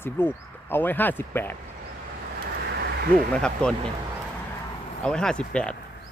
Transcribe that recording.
50 ลูก เอาไว้ 58 ลูกนะครับตัวนี้ เอาไว้ 58